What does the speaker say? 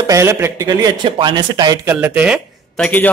पहले प्रैक्टिकली अच्छे पाने से टाइट कर लेते हैं ताकि जो।